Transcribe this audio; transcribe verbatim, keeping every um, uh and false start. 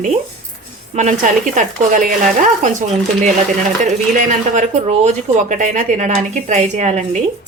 మనం చలికి తట్టుకోగలిగేలాగా కొంచెం ఉంటుంది. ఎలా తినడం అయితే వీలైనంత వరకు రోజుకు ఒకటైనా తినడానికి ట్రై చేయాలండి.